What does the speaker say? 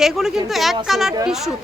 এগুলো কিন্তু এক কালার টিস্যু।